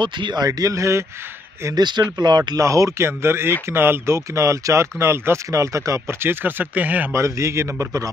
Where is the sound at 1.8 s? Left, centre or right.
Right.